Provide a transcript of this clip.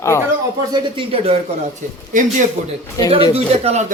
এটারও অপার সাইডে তিনটা ডয়ার করা আছে, এমডিএফ বোর্ডের। এটারও দুইটা কালার।